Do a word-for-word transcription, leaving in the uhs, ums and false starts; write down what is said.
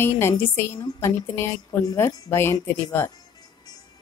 நன்றி செயினும் பணித்தினையாய்க் கொள்வர் பயன் தெரிவார்.